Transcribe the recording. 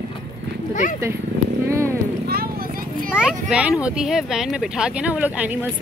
तो देखते हैं। एक वैन होती है, वैन में बिठा के ना वो लोग एनिमल्स।